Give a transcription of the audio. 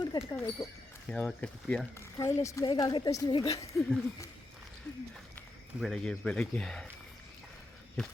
ಕಟ್ಕೋಬೇಕು. ಯಾವಾಗ ಕಟ್ತೀಯಾ? ಕೈಲಿ ಎಷ್ಟು ಬೇಗ ಆಗುತ್ತೆ ಅಷ್ಟು ಬೇಗ. ಬೆಳಗ್ಗೆ ಬೆಳಗ್ಗೆ. ಎಷ್ಟು?